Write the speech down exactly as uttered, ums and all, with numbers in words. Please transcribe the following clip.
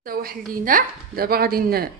هو حليناه، دابا غادي